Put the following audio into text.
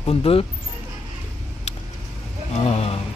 분들.